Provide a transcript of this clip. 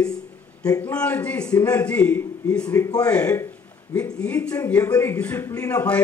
Technology synergy is required with each and every discipline of higher.